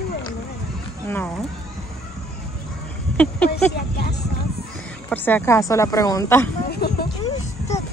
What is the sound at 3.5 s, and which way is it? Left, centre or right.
Speech, left.